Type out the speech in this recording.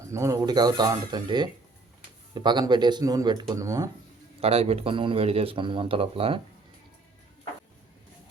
నూనె ఉడికి అవుతూ ఉంటుందండి. ఇది పక్కన పెట్టేసి నూనె పెట్టుకుందాము. కడాయి పెట్టుకొని నూనె వేడి చేసుకుందాము అంత లోపల.